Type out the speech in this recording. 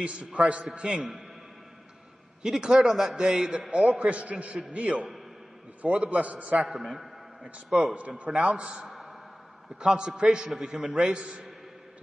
Feast of Christ the King. He declared on that day that all Christians should kneel before the Blessed Sacrament exposed and pronounce the consecration of the human race to